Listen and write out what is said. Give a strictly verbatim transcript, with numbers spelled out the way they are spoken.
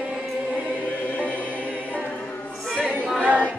Sing like